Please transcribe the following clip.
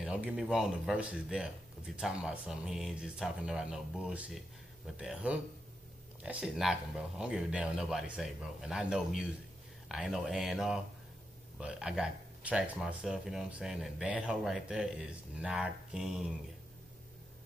Don't get me wrong, the verse is there. Cause he talking about something, he ain't just talking about no bullshit. But that hook, that shit knocking, bro. I don't give a damn what nobody say, bro. And I know music. I ain't no A&R, but I got tracks myself, you know what I'm saying? And that hoe right there is knocking.